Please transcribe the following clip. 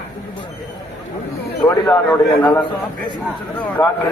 தொழிலாளருடைய நலன் காக்க.